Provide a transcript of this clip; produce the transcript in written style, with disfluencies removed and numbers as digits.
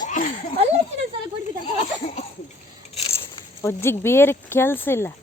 ಅಜ್ಜಿಗೆ ಬೇರೆ ಕೆಲಸ ಇಲ್ಲ.